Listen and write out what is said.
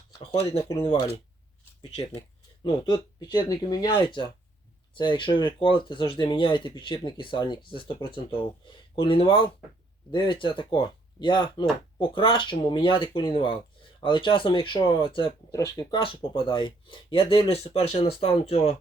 А ходить на колінвалі підшипник. Ну, тут підшипники міняються. Це якщо ви колите, завжди міняєте підшипники, сальники, це 100%. Колінвал дивиться тако. Я, ну, по-кращому міняти колінвал. Але часом, якщо це трошки в кашу попадає, я дивлюся перше на стан цього.